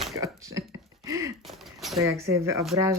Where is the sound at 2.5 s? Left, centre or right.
Centre.